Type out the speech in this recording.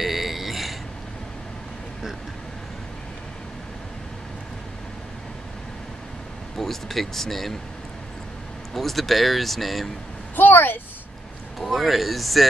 What was the pig's name? What was the bear's name? Horace. Boris.